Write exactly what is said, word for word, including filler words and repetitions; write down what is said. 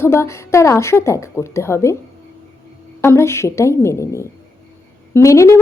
অথবা তার আশা ত্যাগ করতে হবে, আমরা সেটাই মেনে নিই। মেনে নেওয়া।